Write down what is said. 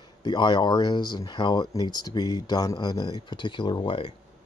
the IR is and how it needs to be done in a particular way.